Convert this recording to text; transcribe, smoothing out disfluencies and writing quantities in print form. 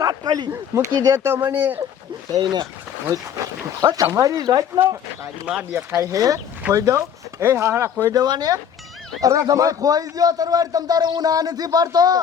તાત્કાલિક. મૂકી દે તો મને. થઈને. તમારી જાત નો. તારી માં દેખાય હે, ખોઈ દઉં એ હાહરા ખોઈ દેવાને. અરે તમારે ખોઈ દ્યો તરવાર, તમ તારે હું ના નથી પાડતો.